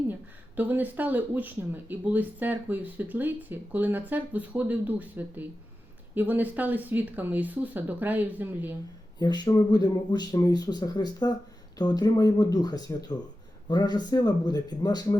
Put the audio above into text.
То вони стали учнями і були з церквою в світлиці, коли на церкву сходив Дух Святий. І вони стали свідками Ісуса до країв землі. Якщо ми будемо учнями Ісуса Христа, то отримаємо Духа Святого. Вража сила буде під нашими